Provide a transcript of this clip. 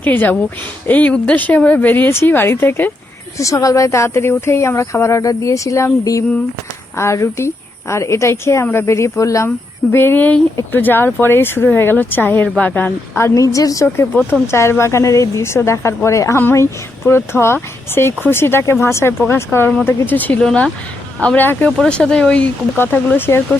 খেয়ে যাব, এই উদ্দেশ্যে আমরা বেরিয়েছি বাড়ি থেকে। তো সকালবেলায় তাড়াতাড়ি উঠেই আমরা খাবার অর্ডার দিয়েছিলাম, ডিম আর রুটি, আর এটাই খেয়ে আমরা বেরিয়ে পড়লাম। বেরিয়েই একটু যাওয়ার পরেই শুরু হয়ে গেল চায়ের বাগান। আর নিজের চোখে প্রথম চায়ের বাগানের এই দৃশ্য দেখার পরে আমি পুরো সেই খুশিটাকে ভাষায় প্রকাশ করার মতো কিছু ছিল না। আমরা একে অপরের সাথে ওই কথাগুলো শেয়ার করছি।